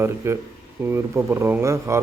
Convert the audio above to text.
இருக்குது. விருப்பப்படுறவங்க.